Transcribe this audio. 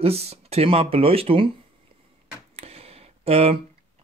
ist Thema Beleuchtung.